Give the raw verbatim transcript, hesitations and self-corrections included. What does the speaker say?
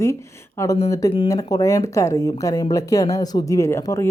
അവിടെ നിന്നിട്ട് ഇങ്ങനെ കുറേ കരയും. കരയുമ്പോഴൊക്കെയാണ് സുധി വരിക. അപ്പോൾ.